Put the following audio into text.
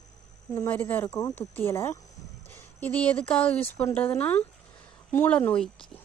இந்த மாதிரி தான் இருக்கும் துத்தி இலை. இது எதுக்காக யூஸ் பண்ணுறதுன்னா மூல நோய்க்கு.